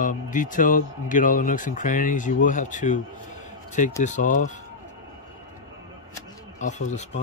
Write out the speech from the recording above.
detailed and get all the nooks and crannies, you will have to take this off of the